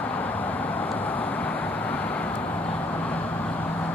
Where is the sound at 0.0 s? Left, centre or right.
Left.